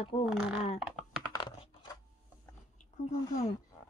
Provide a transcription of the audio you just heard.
오느라. 쿵쿵쿵.